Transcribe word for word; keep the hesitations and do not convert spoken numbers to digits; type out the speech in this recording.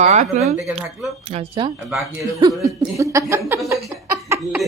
ওখান থেকে থাকলো। আচ্ছা। আর বাকি এরকম করে।